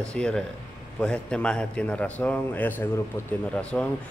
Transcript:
Decir, pues este maje tiene razón, ese grupo tiene razón.